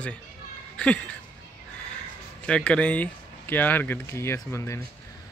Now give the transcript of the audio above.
से। चेक करें जी, क्या हरकत की है इस बंदे ने।